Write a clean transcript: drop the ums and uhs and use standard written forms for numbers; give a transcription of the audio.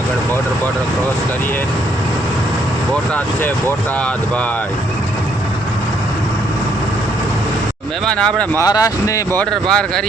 આગળ border border cross કરીએ. બોટાદ છે, બોટાદ ભાઈ. મહેમાન, આપણે મહારાષ્ટ્રની બોર્ડર પાર કરી.